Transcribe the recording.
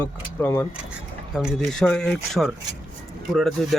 প্রমাণ। আমি যদি এক স্বর পুরোটা যদি।